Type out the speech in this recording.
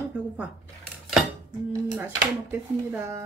배고파. 맛있게 먹겠습니다.